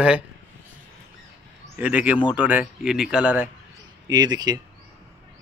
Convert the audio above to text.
है, ये देखिए मोटर है, ये निकाला रहा है, ये देखिए।